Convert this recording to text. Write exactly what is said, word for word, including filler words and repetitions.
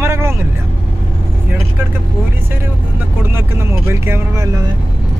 ക്യാമറകളൊന്നുമില്ല. ഇടയ്ക്കിടയ്ക്ക് പോലീസുകാർ കൊടുന്ന് വെക്കുന്ന മൊബൈൽ ക്യാമറകളല്ലാതെ.